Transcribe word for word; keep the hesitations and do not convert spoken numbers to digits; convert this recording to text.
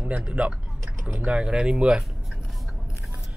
Đèn tự động của Hyundai Grand i mười.